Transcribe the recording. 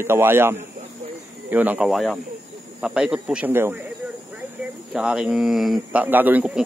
Kawayan. Yun ang kawayan. Papaikot po siyang gayon. Sa aking gagawin ko pong